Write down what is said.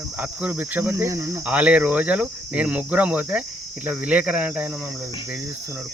అత్కూరు భిక్షపతి, ఆలే రోజులు, నేను ముగ్గురం పోతే ఇట్లా విలేకరు అంటే ఆయన మమ్మల్ని బెదిరిస్తున్నాడు.